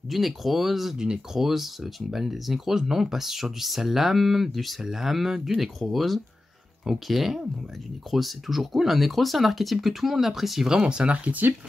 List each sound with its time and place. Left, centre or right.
0.1 s speech: centre
0.9 s speech: right
1.3 s speech: centre
10.7 s speech: right